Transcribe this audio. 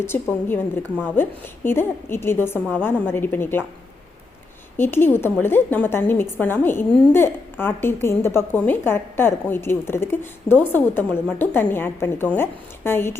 பொங்கி வந்திருக்கு மாவு. இதை இட்லி தோசை மாவாக நம்ம ரெடி பண்ணிக்கலாம். இட்லி ஊற்றும் பொழுது நம்ம தண்ணி மிக்ஸ் பண்ணாமல் இந்த ஆட்டிருக்க இந்த பக்குவமே கரெக்டாக இருக்கும் இட்லி ஊற்றுறதுக்கு. தோசை ஊற்றும் பொழுது மட்டும் தண்ணி ஆட் பண்ணிக்கோங்க. இட்லி.